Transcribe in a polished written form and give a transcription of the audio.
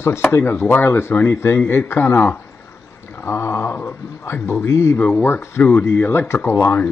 Such thing as wireless or anything. It kind of, I believe it worked through the electrical line.